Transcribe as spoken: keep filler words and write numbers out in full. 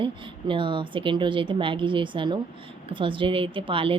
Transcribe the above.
Second రోజు అయితే Maggi చేశాను. ఇంకా ఫస్ట్ డే అయితే పాలే.